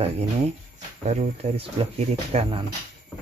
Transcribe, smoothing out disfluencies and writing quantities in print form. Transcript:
Kayak gini, baru dari sebelah kiri ke kanan.